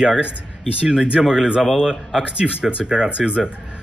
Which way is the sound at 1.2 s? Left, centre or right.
Centre.